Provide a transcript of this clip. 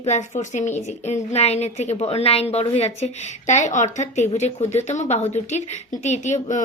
+ 4 semi 9-এর থেকে 9 বড় হয়ে যাচ্ছে। তাই অর্থাৎ ত্রিভুজের ক্ষুদ্রতম বাহু দুটির তৃতীয়।